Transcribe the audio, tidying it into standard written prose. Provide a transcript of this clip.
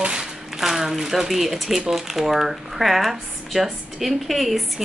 There'll be a table for crafts, just in case, you